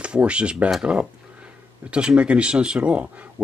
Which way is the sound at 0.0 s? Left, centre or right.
Centre.